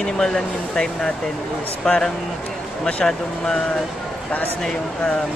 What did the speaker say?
Minimal lang yung time natin is parang masyadong mataas na yung